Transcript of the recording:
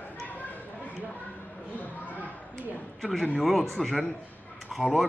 这个是牛肉刺身，好多。